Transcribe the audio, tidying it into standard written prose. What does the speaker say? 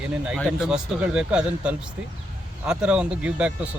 ಏನೇನು ಐಟಮ್ಸ್, ವಸ್ತುಗಳು ಬೇಕೋ ಅದನ್ನು ತಲುಪಿಸ್ತಿ. ಆ ಥರ ಒಂದು give back to.